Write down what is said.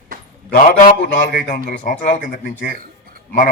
దాదాపు 400-500 సంవత్సరాల కిందటి నుంచే మన.